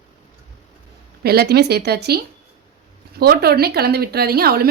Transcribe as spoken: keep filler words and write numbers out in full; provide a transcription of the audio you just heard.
இப்போ எல்லாத்தையுமே சேர்த்தாச்சு. போட்ட உடனே கலந்து விட்டுறாதீங்க, அவ்வளோமே.